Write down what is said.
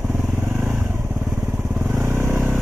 (no speech)